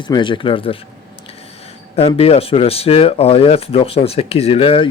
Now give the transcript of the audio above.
Gitmeyeceklerdir. Enbiya suresi ayet 98 ile.